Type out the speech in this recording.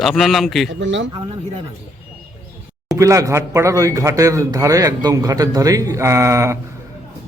আপনার নাম কি? আপনার নাম? আমার নাম হৃদয় মাঝি। কপিলা ঘাটপাড়ার ওই ঘাটের ধারে, একদম ঘাটের ধারেই।